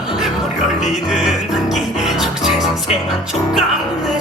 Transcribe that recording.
머리 얼리는 한기 속채생생한 촉감.